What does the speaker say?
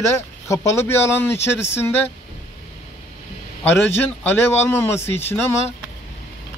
Kapalı bir alanın içerisinde aracın alev almaması için ama.